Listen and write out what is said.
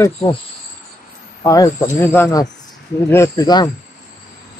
A eto, mi danas lijepi dan.